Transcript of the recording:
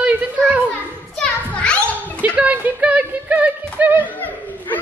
He's in trouble. Keep going, keep going, keep going, keep going.